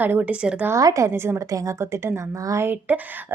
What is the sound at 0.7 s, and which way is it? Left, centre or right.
Speech, right.